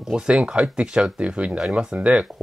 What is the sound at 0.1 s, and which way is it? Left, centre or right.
Speech, centre.